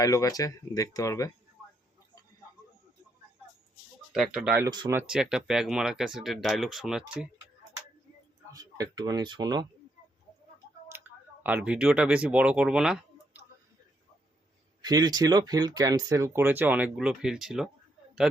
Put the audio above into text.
Dialogue আছে, দেখতে পারবে। তো একটা ডায়লগ শোনাচ্ছি, একটা প্যাক মারা ক্যাসেটের ডায়লগ শোনাচ্ছি, একটুখানি শোনো। আর ভিডিওটা বেশি বড় করব না। ফিল ছিল, ফিল ক্যান্সেল করেছে, অনেকগুলো ফিল ছিল। তাই।